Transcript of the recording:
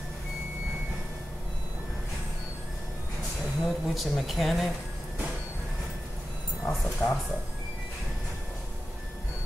The hood witch and mechanic. Also gossip.